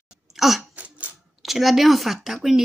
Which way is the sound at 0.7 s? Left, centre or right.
Right.